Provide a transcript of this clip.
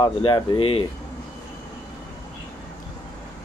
لعب إيه.